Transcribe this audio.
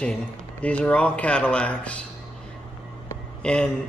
These are all Cadillacs, and